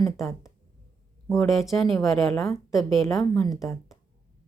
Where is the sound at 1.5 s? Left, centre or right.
Centre.